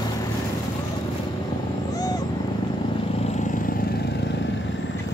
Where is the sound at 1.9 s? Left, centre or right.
Centre.